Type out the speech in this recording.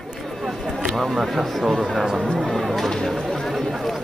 Hlavná časť sa odohráva mimo môjho dohľadu.